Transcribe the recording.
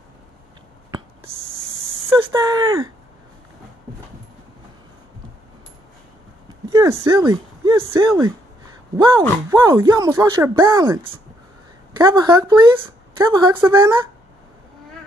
Sister! You're silly. You're silly. Whoa, whoa, you almost lost your balance. Can I have a hug, please? Can I have a hug, Savannah?